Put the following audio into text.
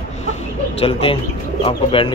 चलते हैं, आपको बैठने।